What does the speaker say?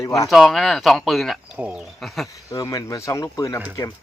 เหมือนซองนั่นน่ะซองปืนอ่ะ โห เออเหมือนซองลูกปืนนะพี่เกม